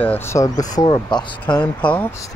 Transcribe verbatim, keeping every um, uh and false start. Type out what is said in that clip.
Yeah, so before a bus came past,